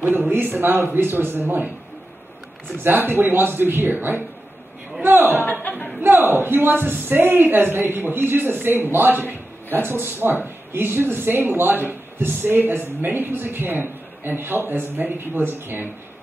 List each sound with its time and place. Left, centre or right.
0.3 s a man's voice: right
2.8 s a man's voice: right
5.4 s speech: left
5.9 s a man's voice: right